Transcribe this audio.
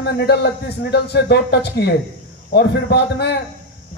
में निडल लगती, इस निडल से दो टच किए और फिर बाद में।